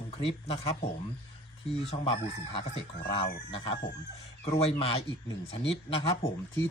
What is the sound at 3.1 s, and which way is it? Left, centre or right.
Speech, centre.